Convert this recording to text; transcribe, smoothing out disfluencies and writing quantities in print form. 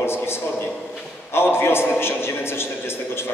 Polski Wschodniej, a od wiosny 1944.